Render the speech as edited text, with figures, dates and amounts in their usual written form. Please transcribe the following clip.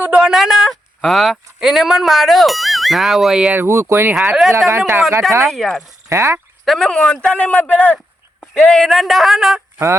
ડોના ના. હા. એને મન માર્યો. ના હોય યાર, હું કોઈની હાથ અરે તમે લગાવવાની તાકાત હા? મોનતા નહીં યાર. હે? તમે મોનતા નહીં, મને પેલા એરંડા હા ને. હા.